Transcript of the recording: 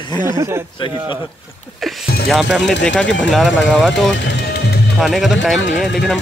यहाँ पे हमने देखा कि भंडारा लगा हुआ, तो खाने का तो टाइम नहीं है, लेकिन हम।